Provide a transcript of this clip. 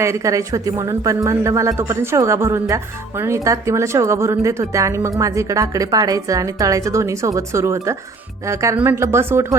तयारी करायची होती म्हणून, पण म्हणलं मला तोपर्यंत शेवगा भरून द्या, म्हणून इथं आत्ती मला शेवगा भरून देत होत्या. आणि मग माझं इकडं आकडे पाडायचं आणि तळायचं दोन्ही सोबत सुरू होतं, कारण म्हटलं बस उठ.